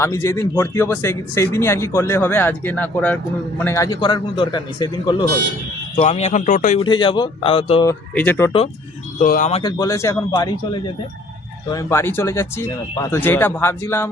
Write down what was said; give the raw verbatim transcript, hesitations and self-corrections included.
আমি যেদিন ভর্তি হবো সেই সেই দিনই আর কি করলে হবে, আজকে না করার কোনো মানে আজকে করার কোনো দরকার নেই, সেদিন করলেও হবে। তো আমি এখন টোটোয় উঠে যাব। তো এই যে টোটো, তো আমাকে বলেছে এখন বাড়ি চলে যেতে, তো আমি বাড়ি চলে যাচ্ছি। তো যেটা ভাবছিলাম।